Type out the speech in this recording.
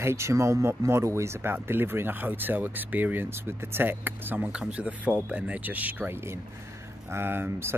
HMO model is about delivering a hotel experience with the tech. Someone comes with a fob and they're just straight in. So